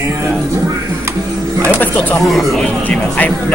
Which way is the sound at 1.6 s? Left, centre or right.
Centre.